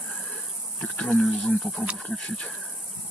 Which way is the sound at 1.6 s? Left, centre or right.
Left.